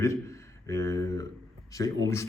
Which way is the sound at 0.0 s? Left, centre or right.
Centre.